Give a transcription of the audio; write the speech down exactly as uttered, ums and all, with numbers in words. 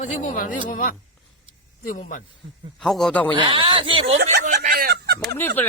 ที่ผมมาที่ผมมา ที่ผมมา เขาก็ต้องไปแยก ที่ผมรีบไปผมรีบไป